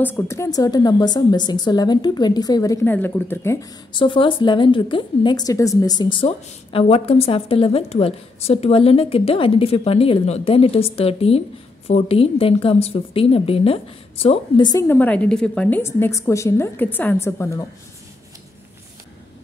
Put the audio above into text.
கொடுத்துருக்கேன் and certain numbers are missing. So 11 to 25 வரைக்கும் நான் இதில் கொடுத்துருக்கேன். So first 11 இருக்குது, next it is missing. So what comes after 11? 12. So 12ன்னு கிட்ட ஐடென்டிஃபை பண்ணி எழுதணும். Then it is 13, 14, then comes 15 அப்படின்னு. So missing number identify பண்ணி நெக்ஸ்ட் கொஷினில் கிட்ஸ் ஆன்சர் பண்ணணும்.